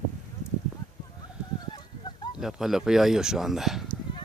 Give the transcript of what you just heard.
Lapa lapa yağıyor şu anda.